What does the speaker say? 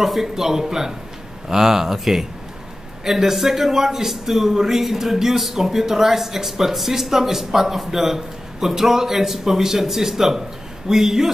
To our plant. Ah, okay. And the second one is to reintroduce computerized expert system as part of the control and supervision system. We use